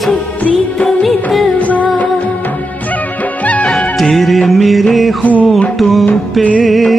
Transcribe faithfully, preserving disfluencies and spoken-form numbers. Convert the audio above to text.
प्रीत मितवा। तेरे मेरे होठों पे।